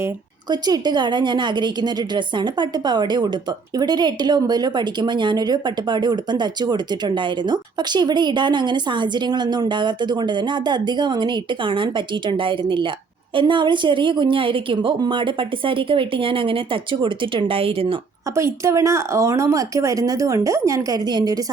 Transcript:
കൊച്ചു ഇട്ട് കാണാൻ ഞാൻ ആഗ്രഹിക്കുന്ന ഒരു ഡ്രസ്സാണ് പട്ടുപാവാട ഉടുപ്പ്. ഇവിടെ ഒരു 8ലോ 9ലോ പഠിക്കുമ്പോൾ ഞാനൊരു പട്ടുപാവാട ഉടുപ്പും തച്ചു കൊടുത്തിട്ടുണ്ടായിരുന്നു. പക്ഷേ ഇവിടെ ഇടാൻ അങ്ങനെ സാഹചര്യങ്ങളൊന്നും ഉണ്ടാകാത്തത് കൊണ്ട് തന്നെ അത് അധികം അങ്ങനെ ഇട്ട് കാണാൻ പറ്റിയിട്ടുണ്ടായിരുന്നില്ല. എന്നാൽ അവൾ ചെറിയ കുഞ്ഞായിരിക്കുമ്പോൾ ഉമ്മാടെ പട്ടുസാരിയൊക്കെ വെട്ടി ഞാൻ അങ്ങനെ തച്ചു കൊടുത്തിട്ടുണ്ടായിരുന്നു. അപ്പോൾ ഇത്തവണ ഓണമൊക്കെ വരുന്നത് കൊണ്ട് ഞാൻ കരുതി എന്റെ ഒരു